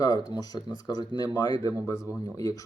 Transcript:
Тому що, як нас кажуть, немає диму без вогню. І якщо